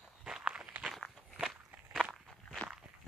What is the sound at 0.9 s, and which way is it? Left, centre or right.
Walk, centre.